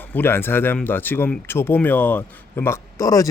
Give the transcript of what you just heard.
물이 안 새야 됩니다. 지금 저 보면 막 떨어진.